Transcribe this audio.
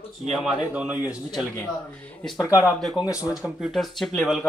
ये हमारे दोनों USB चल गए हैं। इस प्रकार आप देखोगे सूरज computer chip level का।